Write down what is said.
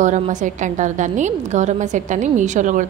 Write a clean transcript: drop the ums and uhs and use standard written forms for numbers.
Gauramma set అంటారు దాన్ని. Gauramma set అని మీషోలో కూడా.